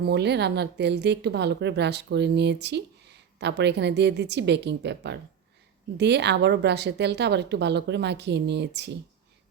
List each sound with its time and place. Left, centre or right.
0.0 s a woman's voice: right